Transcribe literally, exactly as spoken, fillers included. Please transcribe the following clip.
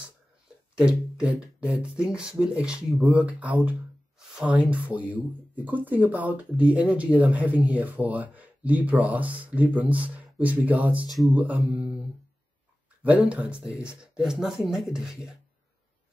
That, that, that things will actually work out fine for you. The good thing about the energy that I'm having here for Libras, Librans, with regards to um, Valentine's Day is there's nothing negative here.